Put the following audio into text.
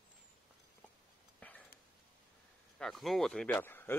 Так, ну вот, ребят,